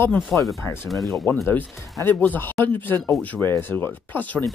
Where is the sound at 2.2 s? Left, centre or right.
Left.